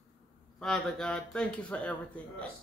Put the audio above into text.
Father God, thank you for everything.